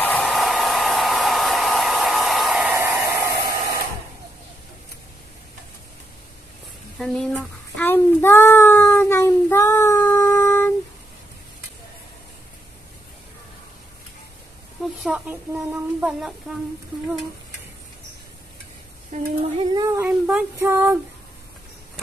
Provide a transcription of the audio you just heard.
Sabi mo, I'm done! I'm done! Ang sakit na ng balakang ko. Sabi mo, hello, I'm Bachog.